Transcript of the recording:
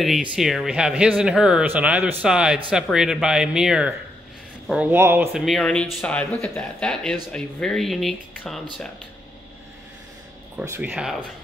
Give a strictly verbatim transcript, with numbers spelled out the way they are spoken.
Here we have his and hers on either side, separated by a mirror or a wall with a mirror on each side. Look at that. That is a very unique concept. Of course, we have